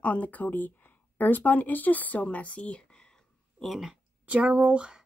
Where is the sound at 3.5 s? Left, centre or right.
Centre.